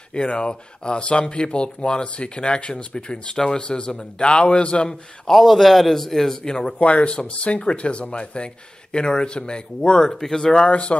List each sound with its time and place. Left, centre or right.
0.4 s speech: left
5.3 s a man's voice: centre
6.4 s speech: left
6.8 s speech: left
10.0 s speech: centre
10.6 s speech: left